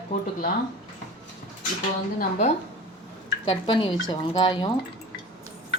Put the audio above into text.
போட்டுக்கலாம். இப்போ வந்து நம்ம கட் பண்ணி வச்ச வெங்காயம்.